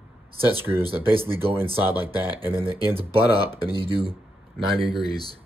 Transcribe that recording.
Set screws that basically go inside like that, and then the ends butt up, and then you do 90 degrees.